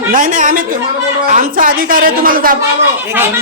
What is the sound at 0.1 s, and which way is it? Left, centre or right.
A man's voice, right.